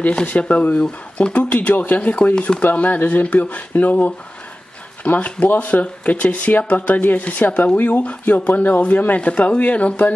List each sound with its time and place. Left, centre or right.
0.3 s speech: left
2.0 s speech: left
2.6 s speech: left
9.2 s speech: left